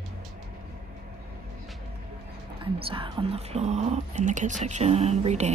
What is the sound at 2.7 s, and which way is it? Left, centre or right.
Speech, centre.